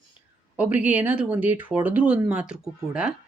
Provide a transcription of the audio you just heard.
ಒಬ್ಬರಿಗೆ ಏನಾದರೂ ಒಂದು ಏಟು ಹೊಡೆದ್ರು ಒಂದು ಮಾತ್ರಕ್ಕೂ ಕೂಡ.